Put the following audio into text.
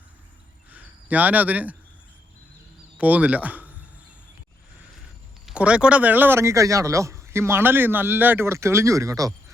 ഞാനതിന് പോകുന്നില്ല. കുറേ കൂടെ വെള്ളം ഇറങ്ങിക്കഴിഞ്ഞാണല്ലോ ഈ മണൽ നല്ലതായിട്ട് ഇവിടെ തെളിഞ്ഞു വരും കേട്ടോ.